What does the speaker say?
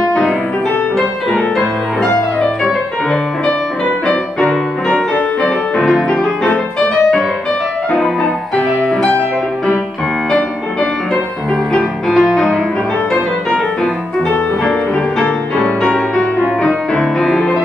(no speech)